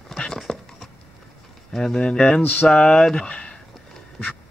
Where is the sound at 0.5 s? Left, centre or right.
Centre.